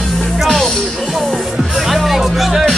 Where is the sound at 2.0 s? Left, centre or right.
Centre.